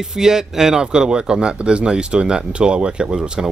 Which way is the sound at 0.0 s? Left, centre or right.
Centre.